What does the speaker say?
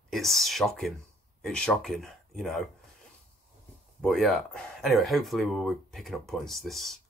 It's shocking. It's shocking, you know. But yeah, anyway, hopefully we'll be picking up points this